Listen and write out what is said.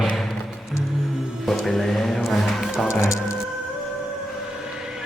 กดไปแล้วอ่ะต่อไป